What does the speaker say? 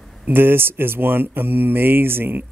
This is one amazing,